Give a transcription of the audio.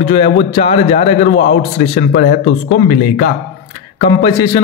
जो है वो 4000 अगर वो आउट स्टेशन पर है तो उसको मिलेगा। कंपनसेशन।